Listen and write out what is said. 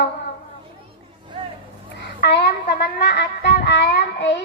I am Tamanna Akhtar. I am 8.